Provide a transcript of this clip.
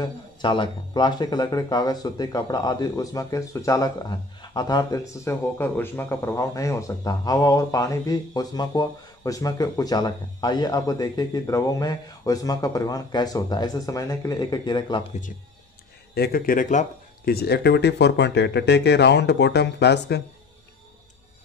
चालक है। प्लास्टिक, लकड़ी, कागज, सूती कपड़ा आदि ऊष्मा के सुचालक हैं, अर्थात इनसे होकर ऊष्मा का प्रभाव नहीं हो सकता। हवा और पानी भी ऊष्मा के कुचालक है। आइए अब देखिए कि द्रवों में ऊष्मा का परिवहन कैसे होता है। ऐसे समझने के लिए एक क्रियाकलाप कीजिए, एक क्रियाकलाप कीजिए। Activity 4.8, take a round bottom flask।